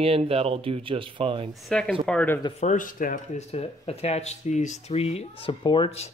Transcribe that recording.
End, that'll do just fine. Second part of the first step is to attach these three supports.